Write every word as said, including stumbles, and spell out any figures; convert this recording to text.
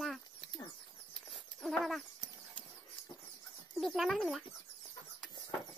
ओमफ्राय माबा बिट ना मा होनोमोनलाय?